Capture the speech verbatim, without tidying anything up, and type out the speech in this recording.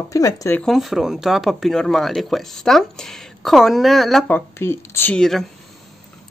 Mettere confronto la Poppy normale, questa, con la Poppy Cheer.